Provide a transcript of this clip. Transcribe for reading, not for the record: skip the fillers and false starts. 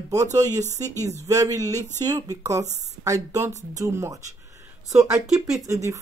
Bottle, you see, is very little because I don't do much. So I keep it in the